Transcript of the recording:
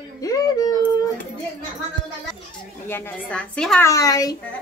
Ayan na sa. Say hi!